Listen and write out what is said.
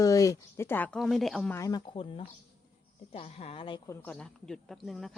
ยเจ๊จ๋าก็ไม่ได้เอาไม้มาคนเนาะ เจ๊จ๋าหาอะไรคนก่อนนะ หยุดแป๊บนึงนะคะ